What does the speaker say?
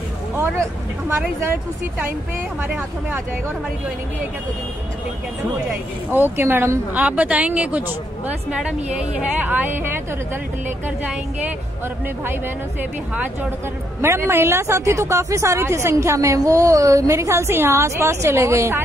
और हमारा रिजल्ट उसी टाइम पे हमारे हाथों में आ जाएगा और हमारी ज्वाइनिंग भी 1 या 2 दिन के अंदर हो जाएगी। ओके मैडम, आप बताएंगे कुछ? बस मैडम यही है, आए हैं तो रिजल्ट लेकर जाएंगे और अपने भाई बहनों से भी हाथ जोड़कर। मैडम महिला साथी तो काफी सारी थी संख्या में, वो मेरे ख्याल से यहाँ आसपास चले गए।